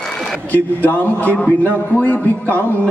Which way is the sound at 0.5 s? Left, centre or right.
Left.